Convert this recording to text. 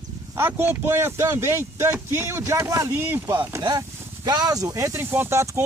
Acompanha também tanquinho de água limpa, né? Caso entre em contato com